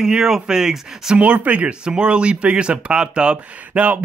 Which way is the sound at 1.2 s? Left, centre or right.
Right.